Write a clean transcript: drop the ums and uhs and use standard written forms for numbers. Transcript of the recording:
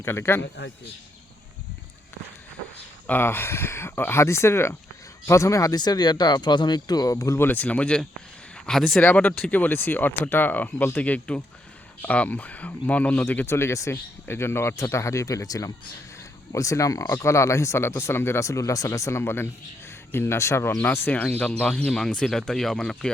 কেন? হাদিসের প্রথমে হাদিসের ইয়েটা প্রথমে একটু ভুল বলেছিলাম, ওই যে হাদিসের আবারও ঠিকই বলেছি, অর্থটা বলতে গিয়ে একটু মন অন্যদিকে চলে গেছে, এই জন্য অর্থটা হারিয়ে ফেলেছিলাম। বলছিলাম অকলা আলাহি সাল্লাম যে রাসুলুল্লাহ সাল্লাহ সাল্লাম বলেন, ইন্না শাররান নাসি ইনদাল্লাহি মানজিলাতা ইয়াউমাল।